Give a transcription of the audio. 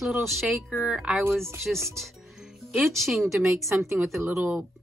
Little shaker. I was just itching to make something with a little